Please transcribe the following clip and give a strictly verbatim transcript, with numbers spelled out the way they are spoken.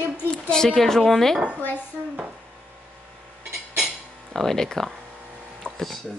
Tu sais quel jour on est? Poisson. Ah ouais, d'accord.